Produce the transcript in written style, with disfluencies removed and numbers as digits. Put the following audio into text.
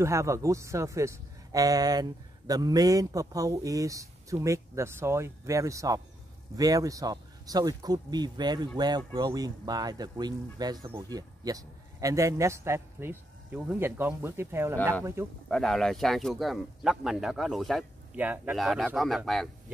To have a good surface, and the main purpose is to make the soil very soft, very soft, so it could be very well growing by the green vegetable here. Yes. And then next step, please. Chú hướng dẫn con bước tiếp theo làm đất với chú. Bắt đầu là sang xuống cái đất mình đã có độ xốp. Dạ, là đã có mặt bằng.